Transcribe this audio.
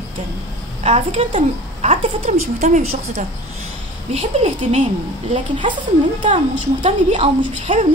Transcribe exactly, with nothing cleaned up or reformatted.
جدا. على فكرة انت م- قعدت فترة مش مهتم بالشخص ده، بيحب الاهتمام، لكن حاسس ان انت مش مهتم بيه أو مش مش حابب.